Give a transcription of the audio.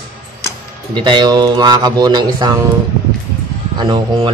Hindi tayo makakabuo ng isang ano kung wala.